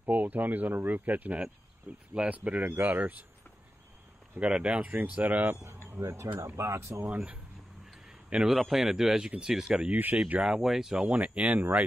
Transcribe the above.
Pool, Tony's on the roof catching that last bit of the gutters. We got our downstream set up. I'm gonna turn our box on. And what I plan to do, as you can see, it's got a U-shaped driveway, so I want to end right.